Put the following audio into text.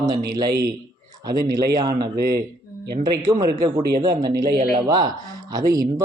அந்த நிலை அது நிலையானது, என்றைக்கும் இருக்கக்கூடியது அந்த நிலை அல்லவா? அது இன்ப.